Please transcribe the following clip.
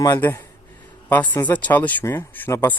Normalde bastığınızda çalışmıyor. Şuna bas.